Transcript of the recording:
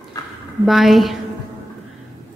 Bye.